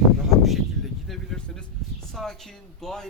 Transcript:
Rahat bir şekilde gidebilirsiniz. Sakin, doğayla.